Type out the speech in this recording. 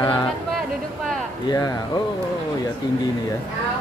Silakan Pak, duduk Pak. Iya, oh ya tinggi ini ya.